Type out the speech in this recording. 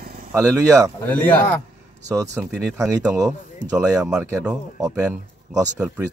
Hallelujah. Hallelujah. So chwng tini thangwi tongo Jolaya market o open gospel preach.